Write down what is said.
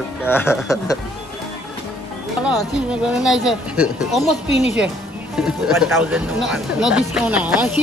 Hello, see, very nice. Eh. Almost finish eh. 1,000. No discount now. See.